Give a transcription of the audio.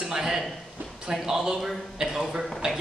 In my head, playing all over and over again.